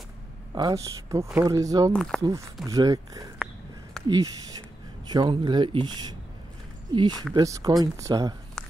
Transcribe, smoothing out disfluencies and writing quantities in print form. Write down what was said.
Aż po horyzontów brzeg. Iść, ciągle iść, iść bez końca.